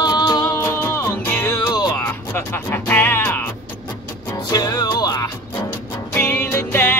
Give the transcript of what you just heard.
You have to feel it.